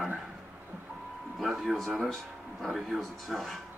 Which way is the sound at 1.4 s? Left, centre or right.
Centre.